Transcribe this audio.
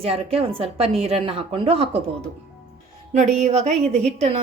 ಜಾರಕ್ಕೆ ಒಂದು ಸ್ವಲ್ಪ ನೀರನ್ನು ಹಾಕ್ಕೊಂಡು ಹಾಕೋಬೋದು. ನೋಡಿ, ಇವಾಗ ಇದು ಹಿಟ್ಟನ್ನು.